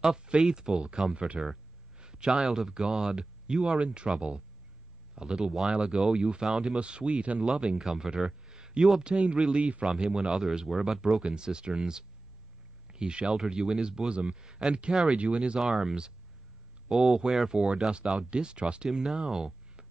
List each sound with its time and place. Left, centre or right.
0.4 s speech: centre
2.0 s a sound: centre
2.3 s speech: centre
5.1 s a man's voice: centre
18.3 s speech: centre
18.9 s speech: centre